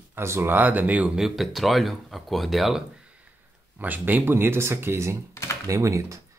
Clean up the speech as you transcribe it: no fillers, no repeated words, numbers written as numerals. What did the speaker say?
Azulada, meio petróleo a cor dela. Mas bem bonita essa case, hein? Bem bonita.